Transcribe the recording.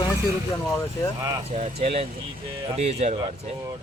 80 રૂપિયાનું આવે છે. અચ્છા, ચેલેન્જ 2500 વાર છે.